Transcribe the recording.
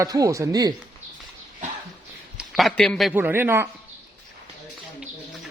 ลาทูสันนี่ ปลาเต็มไปพุ่นเหรอเนี่ยเนาะ